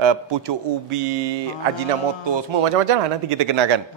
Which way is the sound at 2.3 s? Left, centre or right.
Right.